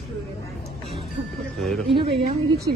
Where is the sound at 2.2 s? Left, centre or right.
Right.